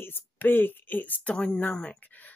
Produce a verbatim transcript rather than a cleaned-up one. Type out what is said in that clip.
It's big, it's dynamic.